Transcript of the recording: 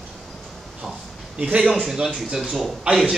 好，你可以用旋转矩阵做啊，有些。